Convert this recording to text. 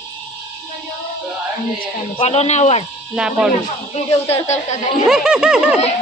પડો ના હોય. ના પડું. વિડીયો ઉતારતા ઉતારતા.